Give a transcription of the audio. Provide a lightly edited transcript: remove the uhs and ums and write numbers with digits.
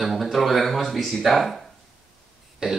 De momento lo que tenemos es visitar el